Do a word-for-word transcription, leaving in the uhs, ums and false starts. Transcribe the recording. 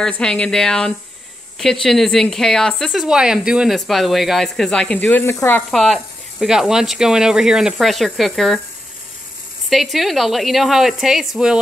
Is hanging down. Kitchen is in chaos. This is why I'm doing this, by the way, guys, because I can do it in the crock pot. We got lunch going over here in the pressure cooker. Stay tuned. I'll let you know how it tastes. We'll